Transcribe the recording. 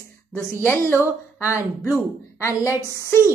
This yellow and blue. And let's see.